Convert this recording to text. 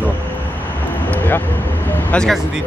Yeah. As you guys can see,